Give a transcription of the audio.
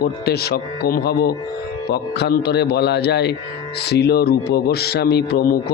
করতে সক্ষম হব। পক্ষান্তরে বলা যায়, শ্রীল রূপ গোস্বামী প্রমুখ।